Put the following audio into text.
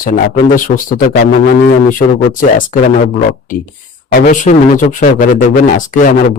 আপনাদের সুস্থতা কামনা নিয়ে আমি শুরু করছি আজকের আমার ব্লগটি। অবশ্যই মনোযোগ সহকারে দেখবেন আজকে আমার।